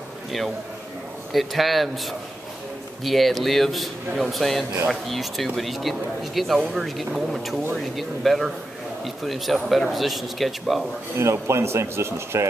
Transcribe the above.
You know, at times he ad libs, you know what I'm saying, like he used to, but he's getting older, he's getting more mature, he's getting better. He's put himself in better positions to catch a ball. You know, playing the same position as Chad.